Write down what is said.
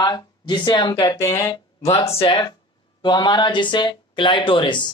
जिसे हम कहते हैं भगशेफ, तो हमारा जिसे क्लाइटोरिस।